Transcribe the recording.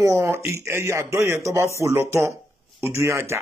ẹyẹ àdán yẹn tó bá fò lọ tán, ojú yẹn á já.